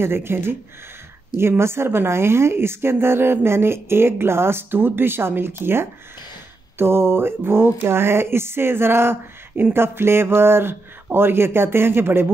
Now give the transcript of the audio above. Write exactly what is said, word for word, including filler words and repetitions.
ये देखें जी, ये मसर बनाए हैं, इसके अंदर मैंने एक गिलास दूध भी शामिल किया। तो वो क्या है, इससे ज़रा इनका फ्लेवर और ये कहते हैं कि बड़े।